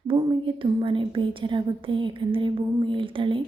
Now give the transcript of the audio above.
ಭೂಮಿಗೆ ತುಂಬಾ ಬೇಜಾರಾಗುತ್ತೆ. ಯಾಕಂದರೆ ಭೂಮಿ ಹೇಳ್ತಾಳೆ.